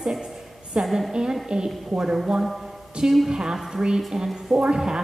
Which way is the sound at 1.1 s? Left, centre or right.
Centre.